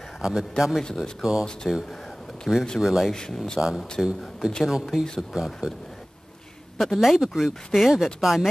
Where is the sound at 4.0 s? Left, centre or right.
Centre.